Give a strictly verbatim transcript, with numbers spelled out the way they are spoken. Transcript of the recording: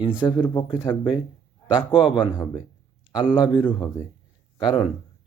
ইনসাফের পক্ষে থাকবে, তাকওয়াবান হবে, আল্লাহ ভীরু হবে। কারণ।